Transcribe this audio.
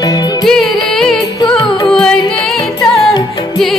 Diriku wanita.